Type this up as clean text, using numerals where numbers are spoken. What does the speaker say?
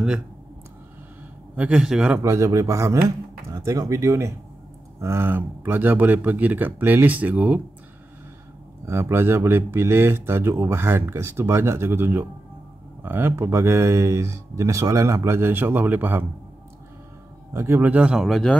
Dia. Okey, cikgu harap pelajar boleh faham ya. Tengok video ni. Pelajar boleh pergi dekat playlist cikgu. Pelajar boleh pilih tajuk ubahan. Kat situ banyak cikgu tunjuk. Pelbagai jenis soalan lah, pelajar insya-Allah boleh faham. Okey pelajar, selamat belajar.